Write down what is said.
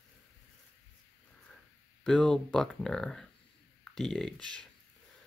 Bill Buckner, DH.